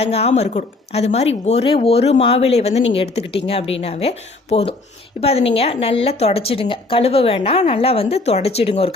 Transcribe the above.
கலங்காமல் இருக்கணும். அது மாதிரி ஒரே ஒரு மாவிலை வந்து நீங்கள் எடுத்துக்கிட்டீங்க அப்படின்னாவே போதும். இப்போ அதை நீங்கள் நல்லா தொடச்சிடுங்க. கழுவ வேண்டாம், நல்லா வந்து தொடச்சிடுங்க. ஒரு